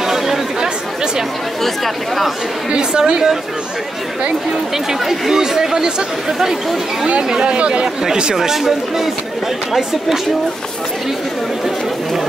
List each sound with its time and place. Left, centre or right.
0.0 s chatter: centre
2.7 s a woman's voice: right
5.3 s speech: centre
7.2 s speech: right
7.5 s a woman's voice: right
8.4 s speech: centre